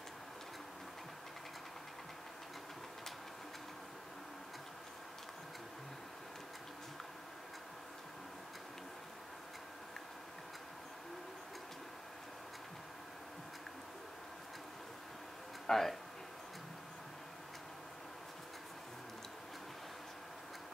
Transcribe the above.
All right.